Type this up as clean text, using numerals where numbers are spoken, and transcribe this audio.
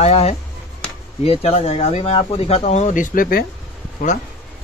आया है, ये चला जाएगा। अभी मैं आपको दिखाता हूँ डिस्प्ले पे थोड़ा।